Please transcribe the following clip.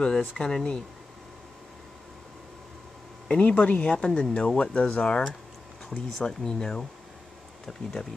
But that's kind of neat. Anybody happen to know what those are? Please let me know.